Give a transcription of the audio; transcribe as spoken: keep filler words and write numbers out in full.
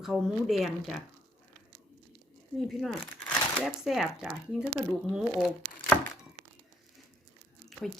ข้าวหมูแดงจ้ะ นี่พี่น้องแซ่บๆจ้ะยิ่งก็กระดูกหมูอบ ข่อย